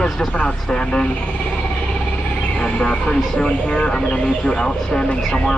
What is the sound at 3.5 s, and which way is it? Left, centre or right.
Speech, left.